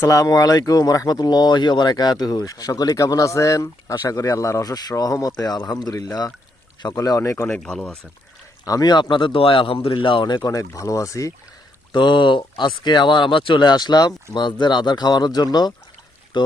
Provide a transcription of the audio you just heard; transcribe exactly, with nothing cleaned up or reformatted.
আসসালামু আলাইকুম রহমতুল্লাহি বারাকাতুহু। সকলে কেমন আছেন? আশা করি আল্লাহর অশেষ রহমতে আলহামদুলিল্লাহ সকলে অনেক অনেক ভালো আছেন। আমিও আপনাদের দোয়ায় আলহামদুলিল্লাহ অনেক অনেক ভালো আছি। তো আজকে আবার আমরা চলে আসলাম মাছদের আদার খাওয়ানোর জন্য। তো।